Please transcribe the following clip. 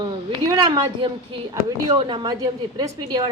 વિડીયોના માધ્યમથી, આ વિડીયોના માધ્યમથી પ્રેસ મીડિયાવાળા.